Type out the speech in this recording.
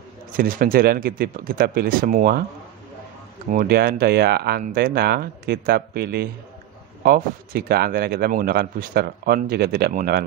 Jenis pencarian kita pilih semua. Kemudian daya antena kita pilih off jika antena kita menggunakan booster, on jika tidak menggunakan.